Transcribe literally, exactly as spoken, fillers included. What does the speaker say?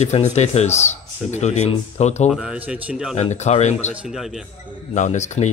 Different data, including total and current. Now let's clean.